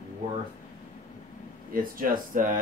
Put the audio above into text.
Worth. It's just,